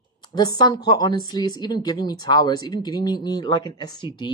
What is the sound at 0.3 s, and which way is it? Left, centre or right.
A woman's voice, centre.